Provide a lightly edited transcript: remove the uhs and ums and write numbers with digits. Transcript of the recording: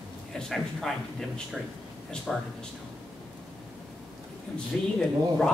as I was trying to demonstrate as part of this talk. You can see that